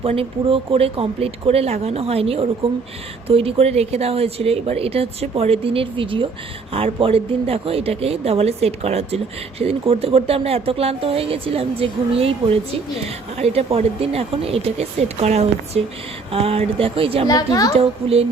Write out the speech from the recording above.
মানে পুরো করে কমপ্লিট করে লাগানো হয়নি, ওরকম তৈরি করে রেখে দেওয়া হয়েছিল। এবার এটা হচ্ছে পরের দিনের ভিডিও। আর পরের দিন দেখো এটাকে দেওয়ালে সেট করা হচ্ছিলো। সেদিন করতে করতে আমরা এত ক্লান্ত হয়ে গেছিলাম যে ঘুমিয়েই পড়েছি। আর এটা পরের দিন এখন এটাকে সেট করা হচ্ছে। আর দেখো এই যে আমরা টিভিটাও খুলে।